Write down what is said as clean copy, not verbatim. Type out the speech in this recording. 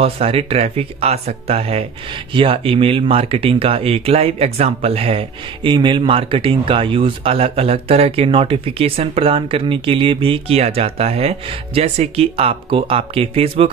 बहुत सारे ट्रैफिक आ सकता है। यह ईमेल मार्केटिंग का एक लाइव एग्जाम्पल है। ईमेल मार्केटिंग का यूज़ अलग अलग तरह के नोटिफिकेशन प्रदान करने के लिए भी किया जाता है, जैसे कि आपको आपके फेसबुक।